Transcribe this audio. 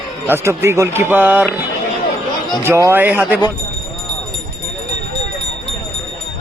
Last of the goalkeeper জয় হাতে বল।